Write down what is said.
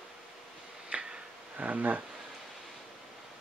And